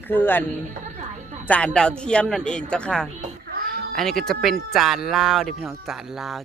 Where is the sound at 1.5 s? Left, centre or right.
Centre.